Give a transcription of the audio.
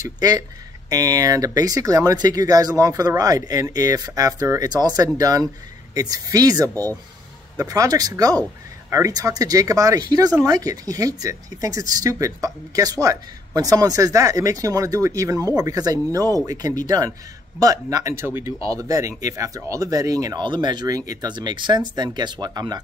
To it. And basically, I'm going to take you guys along for the ride. And if after it's all said and done, it's feasible, the project's a go. I already talked to Jake about it. He doesn't like it. He hates it. He thinks it's stupid. But guess what? When someone says that, it makes me want to do it even more because I know it can be done. But not until we do all the vetting. If after all the vetting and all the measuring, it doesn't make sense, then guess what? I'm not